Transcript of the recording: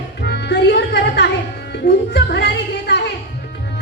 Career करत आहेत, उंच भरारी घेत आहेत.